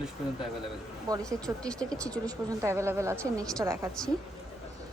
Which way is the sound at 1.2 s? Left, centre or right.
Centre.